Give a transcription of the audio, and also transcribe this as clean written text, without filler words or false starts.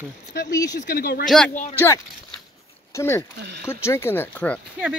That leash is going to go right in the water. Jack, come here. Quit drinking that crap. Here, baby.